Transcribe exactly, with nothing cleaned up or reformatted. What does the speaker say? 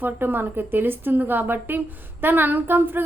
మనకి తెలుస్తుంది కాబట్టి తను అన్కంఫర్ట్.